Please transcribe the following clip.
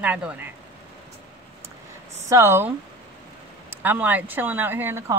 Not doing that. So I'm like chilling out here in the car.